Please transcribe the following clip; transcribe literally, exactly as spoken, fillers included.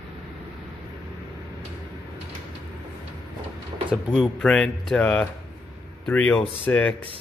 It's a Blueprint uh, three oh six.